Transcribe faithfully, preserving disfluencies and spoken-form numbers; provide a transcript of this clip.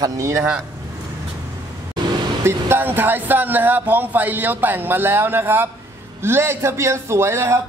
คันนี้นะฮะ ติดตั้งท้ายสั้นนะฮะพร้อมไฟเลี้ยวแต่งมาแล้วนะครับ เลขทะเบียนสวยนะครับ